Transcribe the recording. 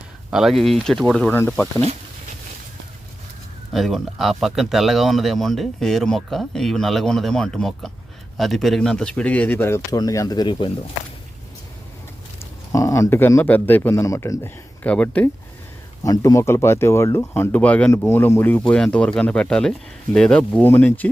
అలాగే ఈ చెట్టు కూడా చూడండి పక్కనే, అదిగోండి ఆ పక్కన తెల్లగా ఉన్నదేమో అండి వేరు మొక్క, ఇవి నల్లగా ఉన్నదేమో అంటు మొక్క. అది పెరిగినంత స్పీడ్గా ఏది పెరగదు. చూడండి ఎంత పెరిగిపోయిందో, అంటు కన్నా పెద్ద అయిపోయింది అనమాట అండి. కాబట్టి అంటు మొక్కలు పాతేవాళ్ళు అంటు భాగాన్ని భూమిలో మునిగిపోయేంత వరకు పెట్టాలి, లేదా భూమి నుంచి.